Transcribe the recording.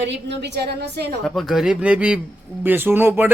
ગરીબનો બિચારાનો શેનો? પણ ગરીબને બી બેસવું ન પડે.